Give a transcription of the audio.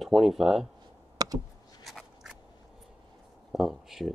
25? Oh, shoot.